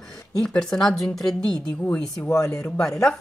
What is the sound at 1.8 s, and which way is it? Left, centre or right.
Speech, left.